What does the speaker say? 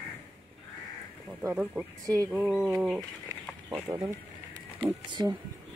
কত আদর করছে গো, কত আদর করছে।